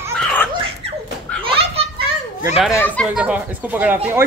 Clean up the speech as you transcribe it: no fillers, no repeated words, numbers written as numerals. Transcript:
ये डर है इसको, एक दफ़ा इसको पकड़ाते हैं।